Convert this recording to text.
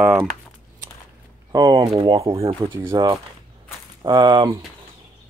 Oh, I'm going to walk over here and put these up.